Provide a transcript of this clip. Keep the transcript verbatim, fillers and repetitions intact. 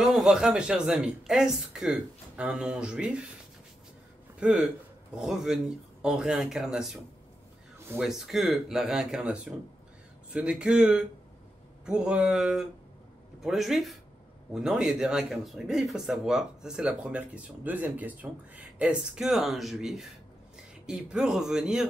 Shalom uvracha, mes chers amis. Est-ce que un non-juif peut revenir en réincarnation? Ou est-ce que la réincarnation, ce n'est que pour, euh, pour les juifs? Ou non, il y a des réincarnations? Eh bien, il faut savoir, ça c'est la première question. Deuxième question, est-ce qu'un juif, il peut revenir?